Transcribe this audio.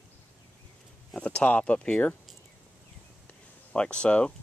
At the top up here, like so.